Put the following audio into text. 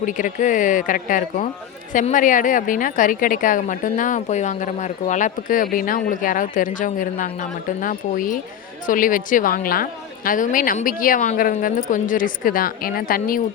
பிடிக்கிறதுக்கு கரெக்டாக இருக்கும். செம்மறி ஆடு அப்படின்னா கறிக்கடைக்காக மட்டும்தான் போய் வாங்குற மாதிரி இருக்கும். வளர்ப்புக்கு அப்படின்னா உங்களுக்கு யாராவது தெரிஞ்சவங்க இருந்தாங்கன்னா மட்டும்தான் போய் சொல்லி வச்சு வாங்கலாம். அதுவுமே நம்பிக்கையாக வாங்குறதுங்க வந்து கொஞ்சம் ரிஸ்க்கு தான். ஏன்னா தண்ணி.